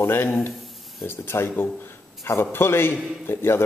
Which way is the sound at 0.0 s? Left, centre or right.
Left.